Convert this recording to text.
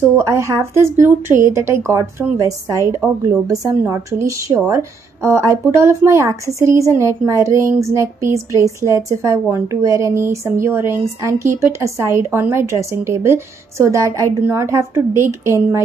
So I have this blue tray that I got from Westside or Globus, I'm not really sure. I put all of my accessories in it, my rings, neckpiece, bracelets if I want to wear any, some earrings, and keep it aside on my dressing table so that I do not have to dig in my